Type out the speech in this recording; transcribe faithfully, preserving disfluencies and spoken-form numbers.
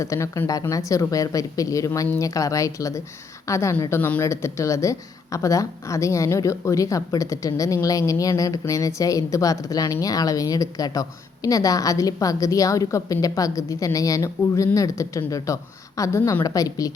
ത്തിനൊക്കെ ഉണ്ടാക്കുന്ന ചെറുപയർ പരിപ്പില്ലേ, ഒരു മഞ്ഞ കളറായിട്ടുള്ളത്, അതാണ് കേട്ടോ നമ്മൾ എടുത്തിട്ടുള്ളത്. അപ്പോൾ അതാ അത് ഞാനൊരു ഒരു കപ്പ് എടുത്തിട്ടുണ്ട്. നിങ്ങൾ എങ്ങനെയാണ് എടുക്കണതെന്ന് വെച്ചാൽ എന്ത് പാത്രത്തിലാണെങ്കിൽ അളവിന് എടുക്കുക കേട്ടോ. പിന്നെ അതാ അതിൽ പകുതി, ആ ഒരു കപ്പിന്റെ പകുതി തന്നെ ഞാൻ ഉഴുന്നെടുത്തിട്ടുണ്ട് കേട്ടോ. അതും നമ്മുടെ പരിപ്പിലേക്ക്.